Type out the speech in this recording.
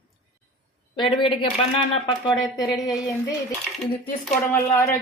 వేడివేడిగా బనానా పకోడీ అయితే రెడీ అయ్యింది. ఇది తీసుకోవడం వల్ల ఆరోగ్యం.